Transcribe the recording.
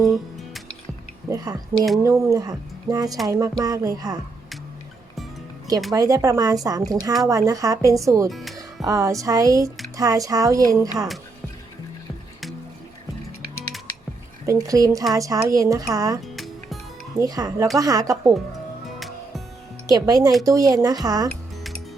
นี่ค่ะ เนียนนุ่มนะคะ น่าใช้มากๆเลยค่ะ เก็บไว้ได้ประมาณ 3-5 วันนะคะ เป็นสูตรใช้ทาเช้าเย็นค่ะ เป็นครีมทาเช้าเย็นนะคะ นี่ค่ะ แล้วก็หากระปุก เก็บไว้ในตู้เย็นนะคะ